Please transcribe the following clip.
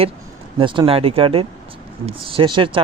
National ID কার্ডের শেষের চার।